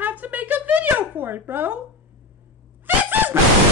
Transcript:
Have to make a video for it, bro. This is.